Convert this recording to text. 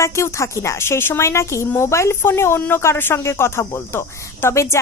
কেউ থাকি না, সেই সময় নাকি মোবাইল ফোনে অন্য কারোর সঙ্গে কথা বলতো। তবে।